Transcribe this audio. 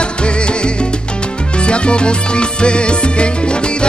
Si a todos dices que en tu vida.